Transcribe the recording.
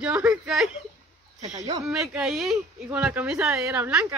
Yo me caí. ¿Se cayó? Me caí y con la camisa era blanca.